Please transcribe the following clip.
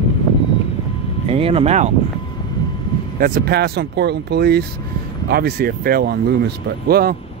And I'm out. That's a pass on Portland Police. Obviously a fail on Loomis, but well,